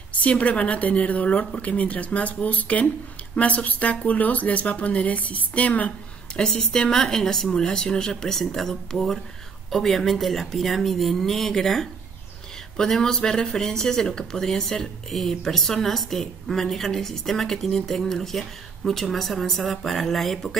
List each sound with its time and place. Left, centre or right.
0.1 s speech: left
6.3 s speech: centre